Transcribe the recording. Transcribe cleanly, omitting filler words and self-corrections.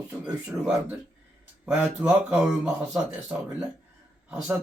Öşürü vardır. Ve tuha kavlu hasat estağfirullah. Hasat.